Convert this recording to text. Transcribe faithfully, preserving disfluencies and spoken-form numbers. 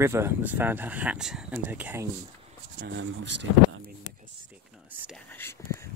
River was found her hat and her cane. Um, obviously, I mean like a stick, not a stash.